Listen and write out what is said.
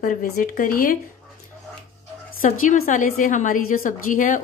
पर विजिट करिए। सब्जी मसाले से हमारी जो सब्जी है।